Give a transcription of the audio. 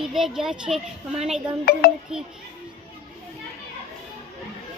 વિદેશ જાય છે, મને ગમતું નથી.